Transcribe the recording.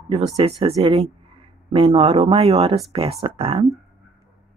De vocês fazerem menor ou maior as peças, tá?